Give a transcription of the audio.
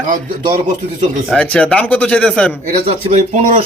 দর প্রস্তুতি চলতেছে। আচ্ছা, দাম কত চাইতেছেন? এটা চাচ্ছি ভাই 1500।